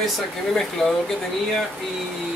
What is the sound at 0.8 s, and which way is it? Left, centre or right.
Speech, centre.